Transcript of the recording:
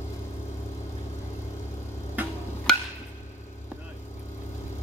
(no speech)